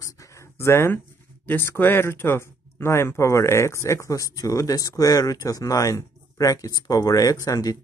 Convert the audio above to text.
Then the square root of 9 power x equals to the square root of 9 brackets power x, and it